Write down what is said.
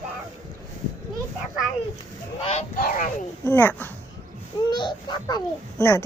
না। না।